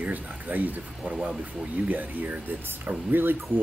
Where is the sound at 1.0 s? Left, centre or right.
Right.